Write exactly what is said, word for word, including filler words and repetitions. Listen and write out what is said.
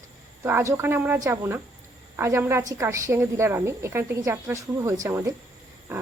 তো আজ ওখানে আমরা যাব না, আজ আমরা আছি কার্শিয়াংয়ে দিলারামে। এখান থেকে যাত্রা শুরু হয়েছে আমাদের।